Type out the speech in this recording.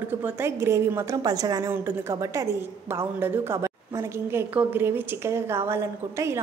ఉడికిపోతాయి, గ్రేవీ మాత్రం పలచగానే ఉంటుంది కాబట్టి అది బాగుండదు. కాబట్టి మనకి ఇంకా ఎక్కువ గ్రేవీ చిక్కగా కావాలనుకుంటే ఇలా.